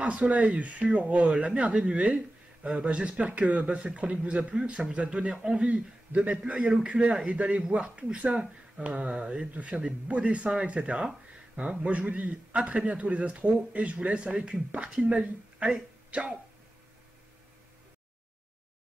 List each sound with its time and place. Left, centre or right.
0.0 s speech: right
5.7 s speech: right